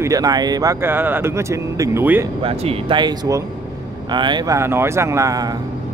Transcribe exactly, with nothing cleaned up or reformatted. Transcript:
Thủy điện này bác đã đứng ở trên đỉnh núi ấy và chỉ tay xuống. Đấy, và nói rằng là.